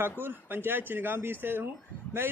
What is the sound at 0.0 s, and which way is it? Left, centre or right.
A man's voice, right.